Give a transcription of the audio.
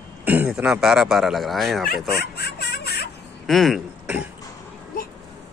इतना प्यारा प्यारा लग रहा है यहाँ पे तो।